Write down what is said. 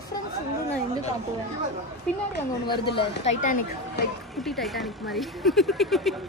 Difference வந்து நான் எங்கே காட்டுவேன்? பின்னாடி அங்கே ஒன்று வருது இல்லை, டைட்டானிக், லைக் குட்டி டைட்டானிக் மாதிரி.